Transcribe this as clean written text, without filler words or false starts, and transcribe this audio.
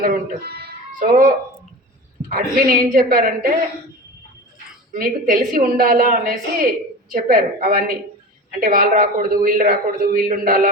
ఉంటుంది. So admin ఏం చెప్పారంటే, మీకు తెలిసి ఉండాలా అనేసి చెప్పారు. అవన్నీ అంటే వాళ్ళు రాకూడదు, వీళ్ళు రాకూడదు, వీళ్ళు ఉండాలా.